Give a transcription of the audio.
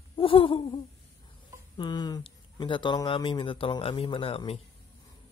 Minta tolong Ami, minta tolong Ami, mana Ami?